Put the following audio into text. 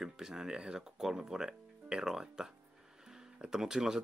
Niin eihän se ole kuin 3 vuoden ero, mutta silloin se